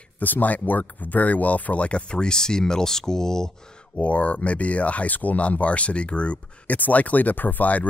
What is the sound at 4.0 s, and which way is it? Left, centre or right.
Speech, left.